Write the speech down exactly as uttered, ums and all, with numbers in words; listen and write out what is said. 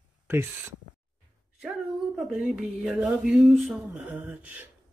Peace. Shadow, my baby, I love you so much.